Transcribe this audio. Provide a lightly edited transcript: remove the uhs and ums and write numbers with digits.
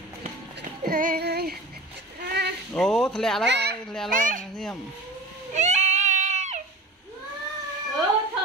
អូធ្លាក់ហើយធ្លាក់ហើយខ្ញុំ។